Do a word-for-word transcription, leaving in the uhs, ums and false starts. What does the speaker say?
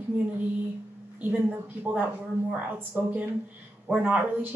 Community, even the people that were more outspoken, were not really.